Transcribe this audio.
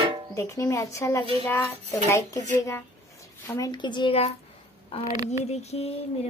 देखने में अच्छा लगेगा तो लाइक कीजिएगा, कमेंट कीजिएगा। और ये देखिए मेरे।